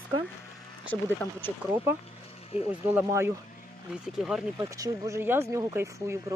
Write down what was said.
Ще буде там пучок кропа. І ось доламаю. Дивіться, який гарний пакчой. Боже, я з нього кайфую.